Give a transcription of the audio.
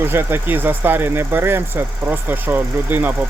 Вже такі за старі не беремося, просто що людина.